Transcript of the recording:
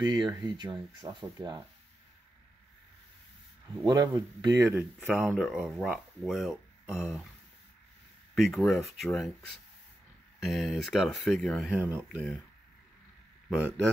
Beer he drinks. I forgot. Whatever beer the founder of Rockwell B. Griff drinks. And it's got a figure of him up there. But that's